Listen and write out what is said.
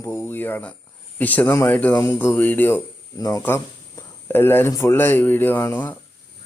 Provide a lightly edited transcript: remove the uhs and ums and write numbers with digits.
പോവുകയാണ്. വിശദമായിട്ട് നമുക്ക് വീഡിയോ നോക്കാം. എല്ലാവരും ഫുള്ളായി വീഡിയോ കാണുക.